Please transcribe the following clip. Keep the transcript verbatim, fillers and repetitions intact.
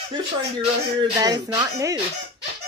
This reindeer right here is new. That is not new.